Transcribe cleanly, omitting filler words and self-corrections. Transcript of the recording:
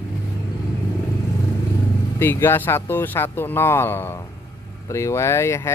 3110 Freeway.